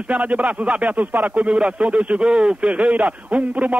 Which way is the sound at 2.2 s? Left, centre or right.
Centre.